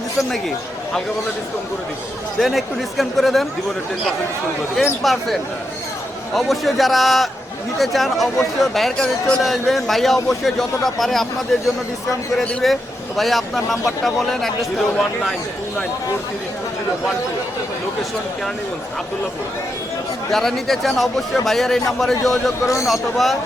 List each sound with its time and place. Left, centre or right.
0.2 s speech: centre
2.4 s speech: centre
5.0 s speech: centre
20.3 s speech: centre